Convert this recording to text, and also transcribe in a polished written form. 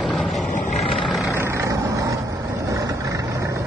(no speech)